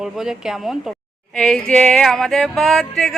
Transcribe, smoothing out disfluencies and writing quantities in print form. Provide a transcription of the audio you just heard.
বলবো যে কেমন। তো এই যে আমাদের বার্থডে।